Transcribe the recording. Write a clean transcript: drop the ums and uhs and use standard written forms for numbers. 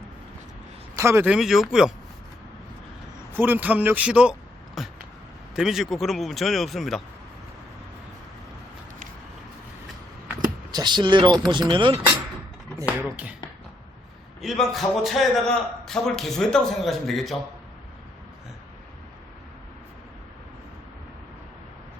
탑에 데미지 없고요. 후륜 탑 역시도 데미지 있고 그런 부분 전혀 없습니다. 자, 실내로 보시면은 네, 요렇게 일반 카고차에다가 탑을 개조했다고 생각하시면 되겠죠.